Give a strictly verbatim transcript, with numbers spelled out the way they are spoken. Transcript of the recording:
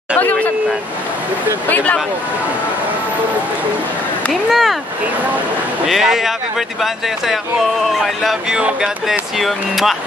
Wait lang. Game na! Yay! Happy birthday, Van. Saya-saya ko. I love you. God bless you. Mwah!